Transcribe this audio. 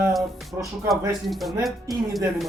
Прошукав весь інтернет і ніде немає.